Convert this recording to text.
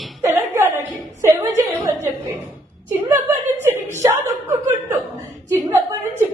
తెలంగాణకి సేవ చేయమని చెప్పి చిన్నప్పటి నుంచి రిక్షా దొక్కుకుంటూ, చిన్నప్పటి నుంచి.